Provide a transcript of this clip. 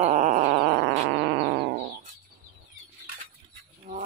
(no speech)